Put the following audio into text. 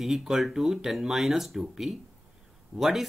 Equal to 10 minus 2p. What is